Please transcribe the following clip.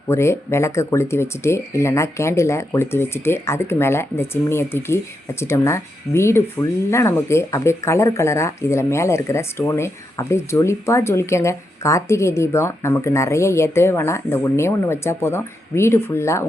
ஒரு விளக்கை கொளுத்தி வச்சுட்டு, இல்லைன்னா கேண்டிலை கொளுத்தி வச்சுட்டு அதுக்கு மேலே இந்த சிம்னியை தூக்கி வச்சிட்டோம்னா வீடு ஃபுல்லாக நமக்கு அப்படியே கலர் கலராக இதில் மேலே இருக்கிற ஸ்டோனு அப்படியே ஜொலிப்பாக ஜொலிக்கங்க. கார்த்திகை தீபம் நமக்கு நிறைய ஏற்றவே வேணாம், இந்த ஒன்றே ஒன்று வச்சா போதும், வீடு ஃபுல்லாக.